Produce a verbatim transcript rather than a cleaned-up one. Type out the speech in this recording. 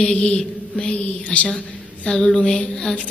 Maggi Maggi așa, salut lume.